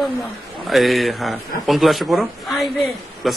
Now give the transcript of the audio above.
এই হ্যাঁ, কোন ক্লাসে পড়ো? ফাইভে। ক্লাস।